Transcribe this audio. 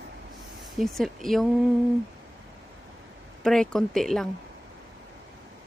Yung pre, konti lang.